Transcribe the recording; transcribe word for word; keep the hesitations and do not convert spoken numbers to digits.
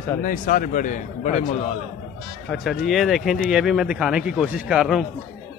नहीं, सारे बड़े हैं, बड़े अच्छा। मोल वाले। अच्छा जी, ये देखें जी, ये भी मैं दिखाने की कोशिश कर रहा हूँ।